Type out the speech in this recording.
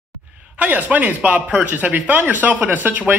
Hi, yes, my name is Bob Purchase. Have you found yourself in a situation